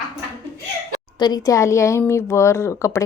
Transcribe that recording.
तर इथे आली आहे मी वर कपडे.